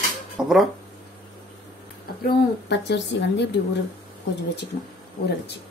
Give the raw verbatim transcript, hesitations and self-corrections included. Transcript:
அப்புறம் அப்புறம் பச்சரிசி வந்து இப்படி ஊற கொஞ்சம் வச்சுக்கணும், ஊற வச்சு.